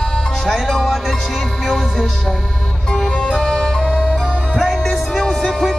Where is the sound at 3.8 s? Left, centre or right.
Left.